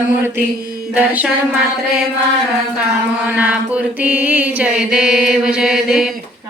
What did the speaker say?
मूर्ती, दर्शन मात्रे मन कामना पूर्ती. जय देव जय देव.